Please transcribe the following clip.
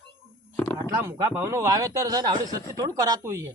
આટલા મુખા ભાવનું વાવેતર છે ને, આવડી સસ્તી થોડું કરાતું છે.